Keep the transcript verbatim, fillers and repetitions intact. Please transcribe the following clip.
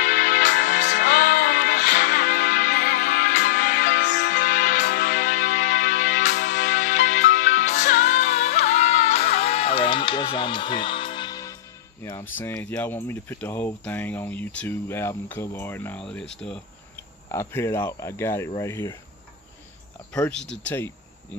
Total happiness. All right, I'm, that's how I'm gonna pick. You know what I'm saying? If y'all want me to put the whole thing on YouTube, album cover art and all of that stuff, I put it out. I got it right here. I purchased the tape. You